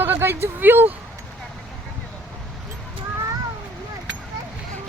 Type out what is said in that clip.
बघा guys, view.